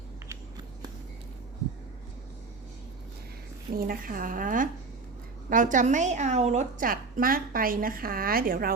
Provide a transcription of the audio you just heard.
นี่นะคะ เราจะไม่เอารสจัดมากไปนะคะ เดี๋ยวเรา